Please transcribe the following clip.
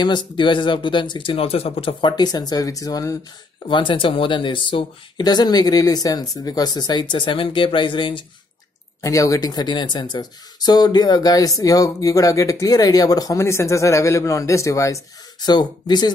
Famous devices of 2016 also supports a 40 sensor, which is one sensor more than this. So it doesn't make really sense because it's a 7K price range and you are getting 39 sensors. So guys, you could have get a clear idea about how many sensors are available on this device. So this is